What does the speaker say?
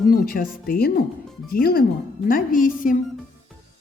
Одну частину ділимо на 8.